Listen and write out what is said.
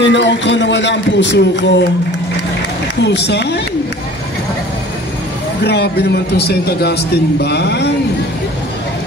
Panginoon ko, nawala ang puso ko. Husay? Grabe naman itong St. Augustine Band.